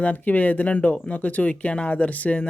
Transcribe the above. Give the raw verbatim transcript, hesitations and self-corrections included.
എനിക്ക് വേദന ഉണ്ടോ എന്നൊക്കെ ചോദിക്കുകയാണ് ആദർശ്.